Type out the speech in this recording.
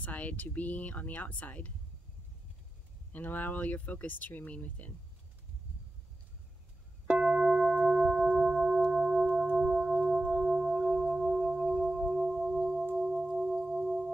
Outside to be on the outside and allow all your focus to remain within.